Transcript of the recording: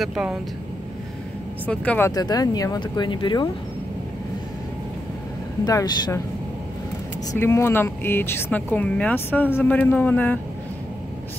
За pound. Сладковатое, да? Не, мы такое не берем. Дальше. С лимоном и чесноком мясо замаринованное.